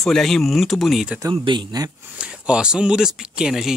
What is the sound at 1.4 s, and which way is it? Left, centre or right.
Speech, right.